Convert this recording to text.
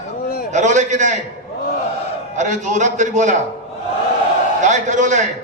ठरवलंय की नाही? अरे, जोरात तरी बोला, काय ठरवलंय?